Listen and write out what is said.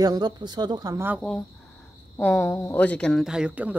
연거푸 소독함하고 어저께는 다육경도.